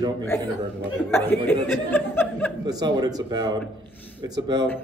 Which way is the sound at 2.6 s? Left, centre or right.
Centre.